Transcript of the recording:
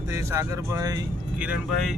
તે સાગરભાઈ, કિરણભાઈ.